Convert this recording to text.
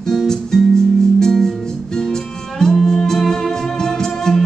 (no speech)